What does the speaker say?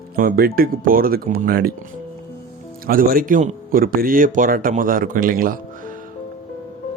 நம்ம பெட்டுக்கு போகிறதுக்கு முன்னாடி. அது வரைக்கும் ஒரு பெரிய போராட்டமாக தான் இருக்கும் இல்லைங்களா?